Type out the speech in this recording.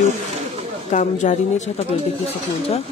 काम जारी नै छ, तपाईँहरू देख्न सक्नुहुन्छ।